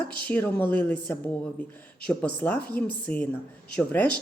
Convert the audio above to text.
Щиро молилися Богові, що послав їм сина, що врешті.